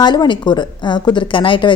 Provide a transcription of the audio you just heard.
4 മണിക്കൂർ കുതിർക്കാനായിട്ട്.